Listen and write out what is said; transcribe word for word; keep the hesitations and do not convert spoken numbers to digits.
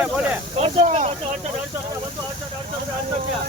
અડસઠ રૂપિયા, બસો અડસઠ, અડસઠ રૂપિયા, બસો અડસઠ, અડસઠ રૂપિયા, અડસઠ રૂપિયા.